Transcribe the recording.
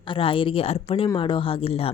ರಾಯರಿಗೆ ಅರ್ಪಣೆ ಮಾಡೋ ಹಾಗಿಲ್ಲ.